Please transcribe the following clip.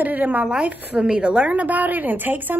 Put it in my life for me to learn about it and take something.